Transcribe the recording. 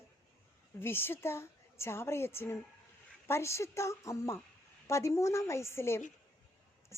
വിശുദ്ധ ചാവറയച്ചനും പരിശുദ്ധ അമ്മ 13-ാം വയസ്സിലെ.